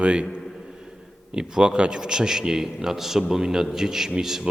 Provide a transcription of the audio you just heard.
I płakać wcześniej nad sobą i nad dziećmi swoimi.